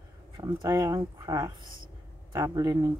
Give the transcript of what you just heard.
From Diane Crafts, Dabbling in